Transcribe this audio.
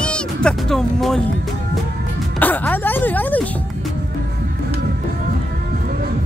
Eita, tomou-lhe. Ai, ai, ai, Luiz.